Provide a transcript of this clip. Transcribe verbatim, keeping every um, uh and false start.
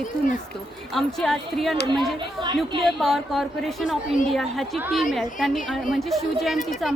हेतू नसतो. आमची आज थ्री हंड्रेड म्हणजे Nuclear Power Corporation of India ह्याची टीम आहे. त्यांनी अ, म्हणजे शिवजयंतीचा.